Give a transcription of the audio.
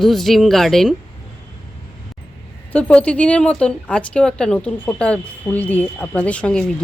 Dream garden. তো প্রতিদিনের মতন আজকেও একটা নতুন ফোটা ফুল দিয়ে আপনাদের সঙ্গে ভিডিও।